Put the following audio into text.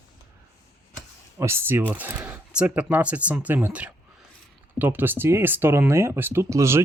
Ось ці от. Це 15 см. Тобто з цієї сторони ось тут лежить.